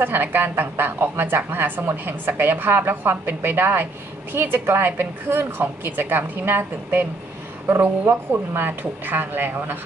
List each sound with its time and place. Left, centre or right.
0.0 s a woman's voice: right